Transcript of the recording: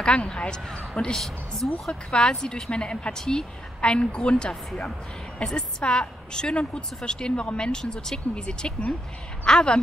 Vergangenheit. Und ich suche quasi durch meine Empathie einen Grund dafür. Es ist zwar schön und gut zu verstehen, warum Menschen so ticken, wie sie ticken, aber